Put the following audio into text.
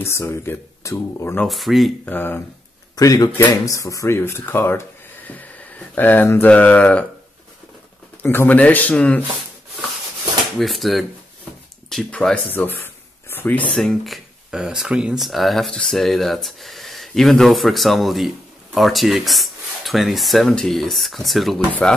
So you get two or no, three pretty good games for free with the card. And in combination with the cheap prices of FreeSync screens, I have to say that even though, for example, the RTX 2070 is considerably faster.